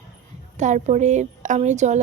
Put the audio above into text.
তারপরে আমরা জল।